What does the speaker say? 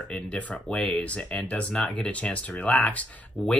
In different ways and does not get a chance to relax.